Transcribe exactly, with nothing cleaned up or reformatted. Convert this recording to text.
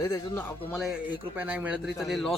त्याच्यातून तुम्हाला एक रुपया नाही मिळत तरी तरी लॉस.